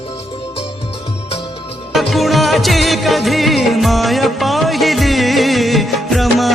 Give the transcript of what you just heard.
कुणाची कधी माय पाहिली रमा.